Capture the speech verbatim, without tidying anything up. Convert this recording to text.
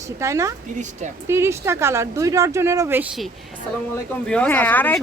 তাই না? তিরিশটা। তিরিশটা কালার, দুই ডজনেরও বেশি। আসসালামু আলাইকুম ভিউয়ার্স। হ্যাঁ, আড়াই।